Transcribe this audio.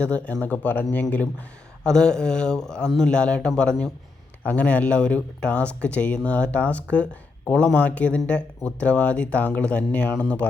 എന്നൊക്കെ പറഞ്ഞെങ്കിലും അത് അന്നും ലാലേട്ടൻ പറഞ്ഞു, അങ്ങനെയല്ല ഒരു ടാസ്ക് ചെയ്യുന്നത്, ആ ടാസ്ക് കുളമാക്കിയതിന്റെ ഉത്തരവാദി താങ്കൾ തന്നെയാണെന്ന്.